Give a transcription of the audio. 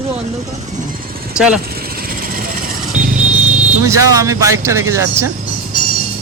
অন্ধকার। চলো তুমি যাও, আমি বাইকটা রেখে যাচ্ছি।